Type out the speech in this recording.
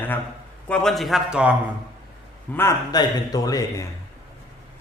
นะครับ กว่าเพิ่นสิคัดกรองมาได้เป็นตัวเลขเนี่ย